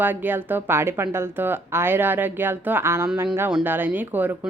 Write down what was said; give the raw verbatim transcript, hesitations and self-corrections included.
భాగ్యాలతో, పాడి పంటలతో, ఆయురారోగ్యాలతో ఆనందంగా ఉండాలని కోరుకు.